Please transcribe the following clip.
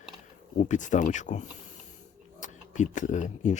У підставочку під іншу.